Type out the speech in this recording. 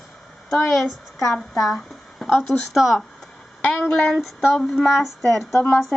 To jest karta. Otóż to. England Top Master. Top Master.